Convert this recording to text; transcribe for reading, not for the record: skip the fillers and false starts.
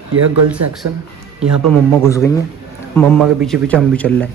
यह girls section, यहाँ पे मम्मा घुस गई हैं, मम्मा के पीछे पीछे हम भी चल रहे हैं।